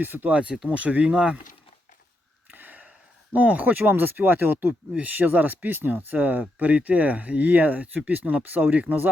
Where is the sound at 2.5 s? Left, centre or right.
Right.